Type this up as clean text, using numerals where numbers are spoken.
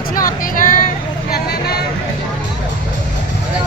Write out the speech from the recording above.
అత్తయ్య గారు.